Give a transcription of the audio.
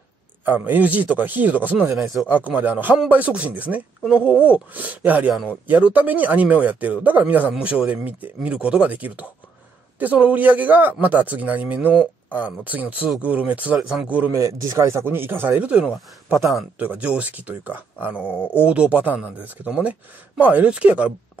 NG とかヒールとかそんなんじゃないですよ。あくまで販売促進ですね。の方を、やはりやるためにアニメをやってる。だから皆さん無償で見ることができると。で、その売り上げが、また次のアニメの、次の2クール目、3クール目、次回作に活かされるというのがパターンというか常識というか、王道パターンなんですけどもね。まあ NHK やから。